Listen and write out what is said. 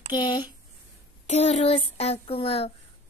Oke, terus aku mau.